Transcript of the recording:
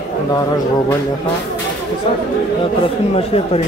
دا رش ژوبل دی ښه، دا ترسون مشي.